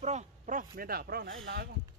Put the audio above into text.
ប្រុសប្រុសមានតែប្រុសណៃឡើង។